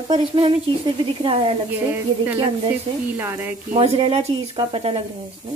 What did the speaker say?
पर इसमें हमें चीज फिर भी दिख रहा है अलग से। ये देखिए अंदर से फील आ रहा है कि मोज़रेला चीज का पता लग रहा है इसमें।